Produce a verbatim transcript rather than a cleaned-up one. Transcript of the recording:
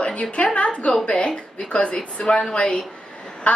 And you cannot go back because it's one way.